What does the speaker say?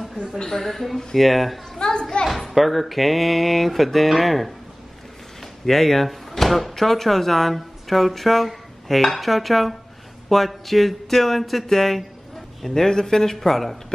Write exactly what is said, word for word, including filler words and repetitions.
Because it's like Burger King? Yeah. Smells good. Burger King for dinner. Yeah, yeah. Tro Tro's on. Tro Tro. Hey, Tro Tro. What you doing today? And there's the finished product.